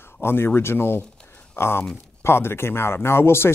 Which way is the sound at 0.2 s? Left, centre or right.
Left.